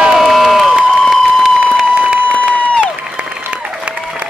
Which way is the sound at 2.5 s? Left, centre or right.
Left.